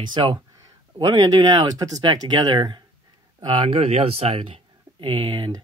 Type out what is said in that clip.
So what I'm going to do now is put this back together and go to the other side and